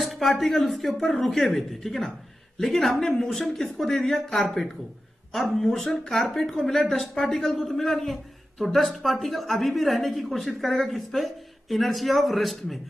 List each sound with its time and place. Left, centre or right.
0.0 s speech: centre